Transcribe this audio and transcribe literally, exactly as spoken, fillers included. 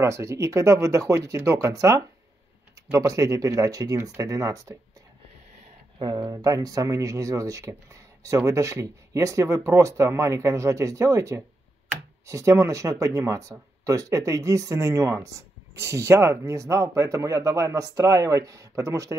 Сбрасываете. И когда вы доходите до конца, до последней передачи, одиннадцатой, двенадцатой, э, да, самые нижние звездочки, все, вы дошли. Если вы просто маленькое нажатие сделаете, система начнет подниматься. То есть это единственный нюанс. Я не знал, поэтому я давай настраивать, потому что